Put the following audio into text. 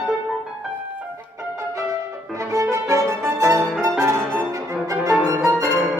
(no speech)